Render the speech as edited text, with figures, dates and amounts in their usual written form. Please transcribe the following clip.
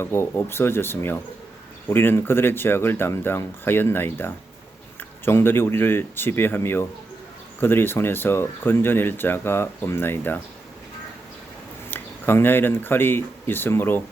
없어졌으며 우리는 그들의 죄악을 담당하였나이다. 종들이 우리를 지배하며 그들의 손에서 건져낼 자가 없나이다. 광야에는 칼이 있으므로.